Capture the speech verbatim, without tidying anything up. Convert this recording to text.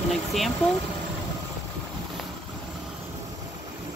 An example?